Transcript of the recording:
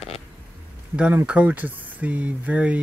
Dunham Coach, it's the very